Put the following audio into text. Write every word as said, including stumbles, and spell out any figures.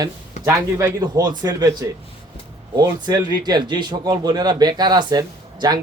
জাহাঙ্গীর ভাই কিন্তু হোলসেল বেচে, হোলসেল রিটেল। যে সকল বোনেরা বেকার আছেন, জাহাঙ্গীর।